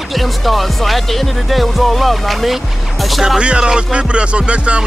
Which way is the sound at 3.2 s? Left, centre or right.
Centre.